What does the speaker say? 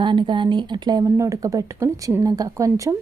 కానీ అట్లా ఏమన్నా ఉడకబెట్టుకుని చిన్నగా కొంచెం.